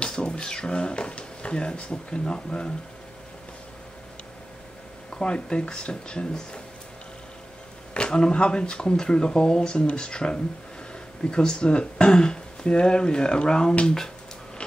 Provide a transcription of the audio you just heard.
Still be straight. Yeah, it's looking that way. Quite big stitches. And I'm having to come through the holes in this trim because the area around